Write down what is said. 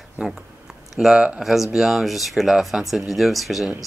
Donc là, reste bien jusque la fin de cette vidéo parce que j'ai une